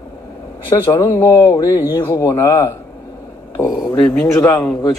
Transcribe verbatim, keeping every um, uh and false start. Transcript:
글쎄 저는 뭐 우리 이 후보나 또 우리 민주당 그.